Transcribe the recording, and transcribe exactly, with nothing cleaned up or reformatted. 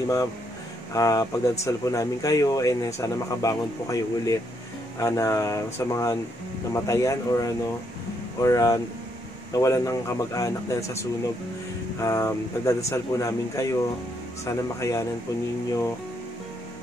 Ma'am, uh, pagdadasal po namin kayo and sana makabangon po kayo ulit uh, na sa mga namatayan or ano or uh, nawalan ng kamag-anak dahil sa sunog. Um, pagdadasal po namin kayo, sana makayanan po ninyo.